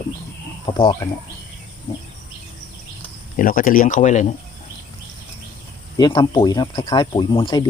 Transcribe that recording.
พอๆกันเนี่ย เดี๋ยวเราก็จะเลี้ยงเขาไว้เลยนะ เลี้ยงทำปุ๋ยนะครับคล้ายๆปุ๋ยมูลไส้เดือน